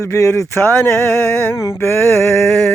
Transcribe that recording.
Bir tanem.